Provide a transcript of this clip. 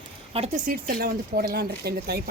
அடுத்த சீட்ஸ் எல்லாம் வந்து போடலான் இருக்கேன் இந்த தை.